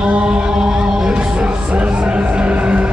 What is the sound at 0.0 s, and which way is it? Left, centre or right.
Music, right.